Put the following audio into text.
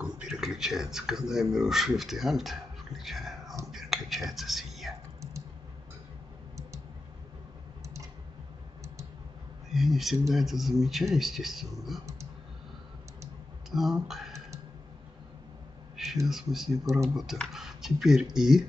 Он переключается. Когда я беру Shift и Alt, включаю, он переключается, свинья. Я не всегда это замечаю, естественно, да? Так. Сейчас мы с ней поработаем. Теперь И.